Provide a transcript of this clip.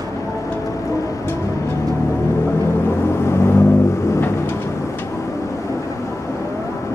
(no speech)